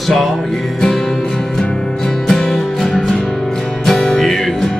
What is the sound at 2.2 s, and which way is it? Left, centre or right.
Music, centre.